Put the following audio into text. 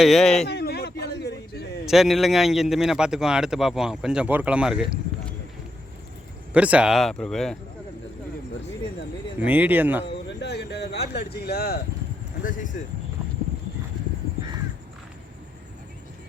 ஏய் சரி நில்லுங்க, இங்கே இந்த மீனை பார்த்துக்குவோம், அடுத்து பார்ப்போம். கொஞ்சம் போர்க்களமாக இருக்குது. பெருசா பிரபு? மீடியம் தான். ரெண்டாவது ராட்டில் அடிச்சிங்களா அந்த சைஸு.